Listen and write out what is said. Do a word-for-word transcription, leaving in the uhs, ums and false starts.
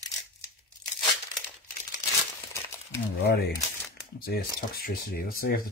Alrighty. What's this? Toxtricity. Let's see if the